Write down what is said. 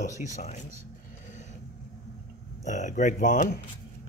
He signs. Greg Vaughn.